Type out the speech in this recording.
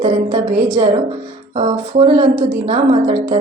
ಅಂತ ಬೇಜಾರು. ಫೋನಲ್ಲಂತೂ ದಿನಾ ಮಾತಾಡ್ತಾರೆ.